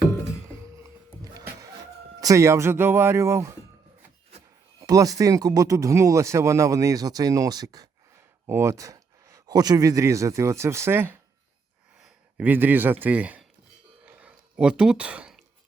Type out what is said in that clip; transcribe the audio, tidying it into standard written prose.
Це я вже доварював пластинку, бо тут гнулася вона вниз, оцей носик. От. Хочу відрізати оце все. Відрізати отут.